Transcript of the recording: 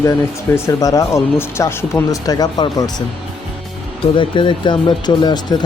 এক্সপ্রেসের ভাড়া অলমোস্ট 450 টাকা পার পার্সন। তো দেখতে দেখতে আমরা চলে আসতে।